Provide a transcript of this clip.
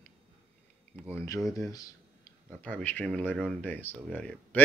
I'm going to enjoy this. I'll probably stream it later on today, so we out here.